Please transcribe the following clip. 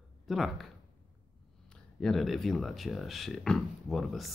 Trac. Iar revin la aceeași vorbă.